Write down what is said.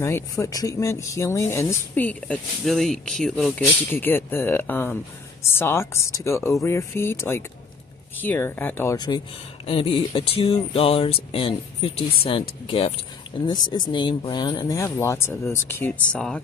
Night foot treatment, healing, and this would be a really cute little gift. You could get the socks to go over your feet, like here at Dollar Tree, and it'd be a $2.50 gift. And this is name brand, and they have lots of those cute socks.